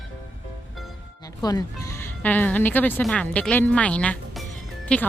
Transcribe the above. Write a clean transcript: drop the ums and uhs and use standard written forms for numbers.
นะทุกคน เอออันนี้ก็เป็นสนามเด็กเล่นใหม่นะ ที่เขา